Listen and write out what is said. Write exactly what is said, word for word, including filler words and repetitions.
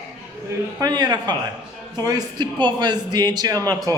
Panie Rafale, to jest typowe zdjęcie amatora.